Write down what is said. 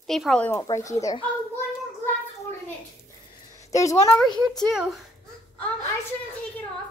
They probably won't break either. Oh, one more glass ornament. There's one over here too. I shouldn't take it off.